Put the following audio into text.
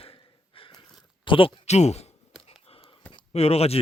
더덕주, 뭐 여러 가지.